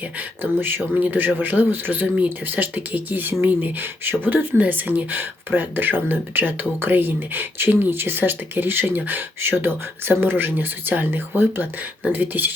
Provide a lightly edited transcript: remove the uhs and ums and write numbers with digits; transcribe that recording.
Тому що мені дуже важливо зрозуміти все ж таки, які зміни, що будуть внесені в проект державного бюджету України, чи ні, чи все ж таки рішення щодо замороження соціальних виплат на